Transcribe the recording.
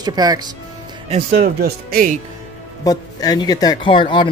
Packs instead of just 8, and you get that card